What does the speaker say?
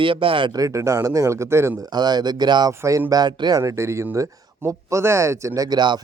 പുതിയ ബാറ്ററി ഇട്ടിട്ടാണ് നിങ്ങൾക്ക് തരുന്നത്. അതായത് ഗ്രാഫൈൻ ബാറ്ററിയാണ് ഇട്ടിരിക്കുന്നത്. 30 ആഴ്ചന്റെ.